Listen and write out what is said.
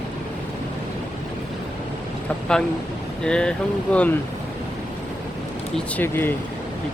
자판에 현금 이치기.